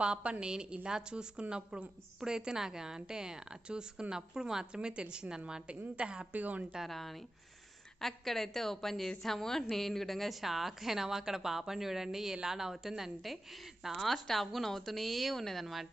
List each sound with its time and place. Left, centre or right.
0.0 s a woman's voice: right
6.3 s a woman's voice: right
6.9 s a woman's voice: centre
13.8 s a woman's voice: centre